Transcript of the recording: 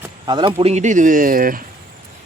அதெல்லாம் பிடுங்கிட்டு இது.